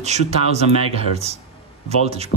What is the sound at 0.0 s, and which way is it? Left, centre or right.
Speech, right.